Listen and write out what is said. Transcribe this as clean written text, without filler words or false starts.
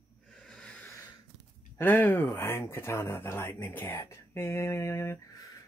Hello, I'm Katana the Lightning Cat.